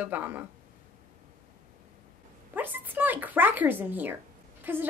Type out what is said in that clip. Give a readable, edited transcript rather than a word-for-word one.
Obama. Why does it smell like crackers in here? President